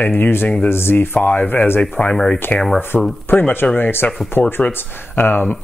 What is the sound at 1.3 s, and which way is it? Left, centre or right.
Speech, left.